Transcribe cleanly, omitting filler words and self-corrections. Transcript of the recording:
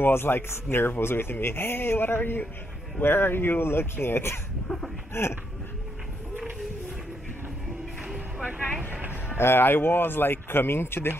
Was like nervous with me. Hey, what are you? Where are you looking at? What kind? I was like coming to the